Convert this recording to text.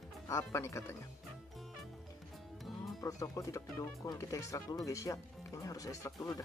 Apa nih katanya? Oh, protokol tidak didukung. Kita ekstrak dulu guys ya. Kayaknya harus ekstrak dulu dah.